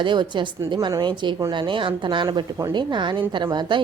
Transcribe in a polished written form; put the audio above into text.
అదే వచ్చేస్తుంది, మనం ఏం చేయకుండానే అంత నానబెట్టుకోండి. నానిన తర్వాత.